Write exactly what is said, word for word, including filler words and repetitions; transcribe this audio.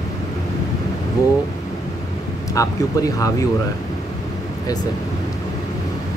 वो आपके ऊपर ही हावी हो रहा है ऐसे।